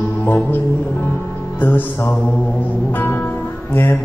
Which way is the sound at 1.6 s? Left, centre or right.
Left.